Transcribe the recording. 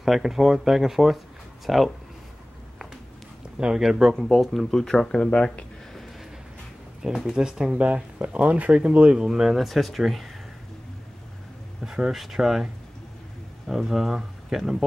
Back and forth, back and forth. It's out. Now we got a broken bolt in the blue truck in the back. Gotta get this thing back. But unfreaking believable, man. That's history. The first try of getting a bolt.